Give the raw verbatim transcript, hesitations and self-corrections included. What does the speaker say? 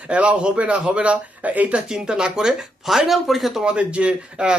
Allow হবে না হবে না, এইটা চিন্তা না করে ফাইনাল পরীক্ষা তোমাদের যে।